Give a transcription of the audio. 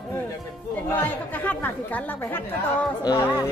เด็กน้อยเขาก็ฮัดมาคือกันเราไปฮัดก็โต เอ